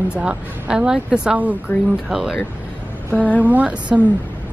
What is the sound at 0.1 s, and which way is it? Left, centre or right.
Speech, centre.